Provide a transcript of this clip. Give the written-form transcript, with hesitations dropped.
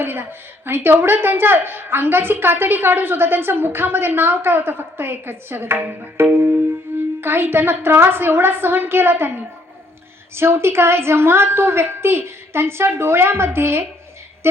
बलिदान. आणि तेवढं त्यांच्या अंगाची कातडी काढून सुद्धा त्यांच्या मुखामध्ये नाव काय होतं? फक्त एकच, जगदंबा. काही त्यांना त्रास एवढा सहन केला त्यांनी. शेवटी काय, जेव्हा तो व्यक्ती त्यांच्या डोळ्यामध्ये.